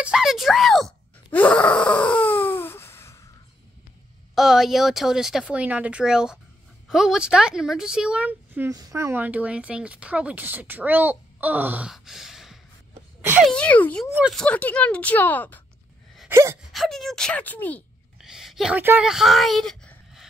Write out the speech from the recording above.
It's not a drill! Yellow Toad is definitely not a drill. Oh, what's that? An emergency alarm? I don't want to do anything. It's probably just a drill. Ugh. Hey, you! You were slacking on the job! How did you catch me? Yeah, we gotta hide!